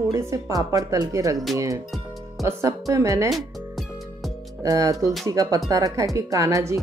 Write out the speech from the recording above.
थोड़े से पापड़ तल के रख दिए हैं और सब पे मैंने तुलसी का पत्ता रखा है कि कान्हा जी।